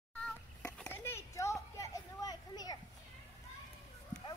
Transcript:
Cindy, don't get in the way. Come here.